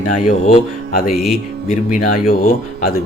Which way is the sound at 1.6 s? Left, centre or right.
Left.